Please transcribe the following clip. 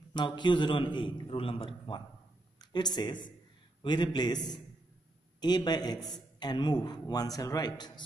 Now Q01A, rule number 1. It says we replace A by X and move one cell right.